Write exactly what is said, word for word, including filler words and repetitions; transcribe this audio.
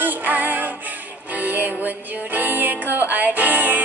爱，你的温柔，你的可爱，你的。